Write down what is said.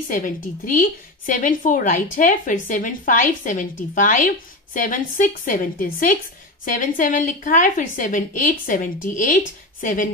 73, 7 4 right है, फिर 7 5 75, 7 6 76, 7 7 लिखा है, फिर 7 8 78, 7।